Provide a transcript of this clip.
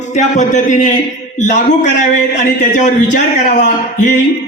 त्या पद्धतीने लागू करावेत आणि त्याच्यावर विचार करावा ही.